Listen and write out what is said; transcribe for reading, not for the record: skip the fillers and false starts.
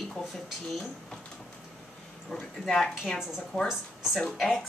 Equal 15. That cancels, of course. So x